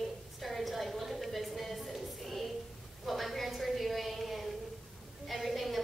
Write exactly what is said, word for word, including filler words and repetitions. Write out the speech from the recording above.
Started to like look at the business and see what my parents were doing and everything.